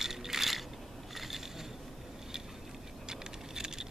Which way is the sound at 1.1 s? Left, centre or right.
Centre.